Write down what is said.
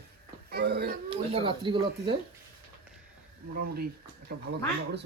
ওই রাত্রিবেলাতে যায় মোটামুটি একটা ভালো ধান্দা করে।